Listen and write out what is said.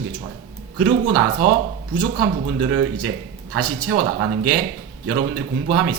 게 좋아요. 그러고 나서 부족한 부분들을 이제 다시 채워 나가는 게 여러분들이 공부함에.